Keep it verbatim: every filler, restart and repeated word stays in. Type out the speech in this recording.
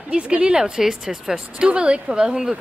Vi skal lige lave taste test først. Du ved ikke på hvad, hun ved.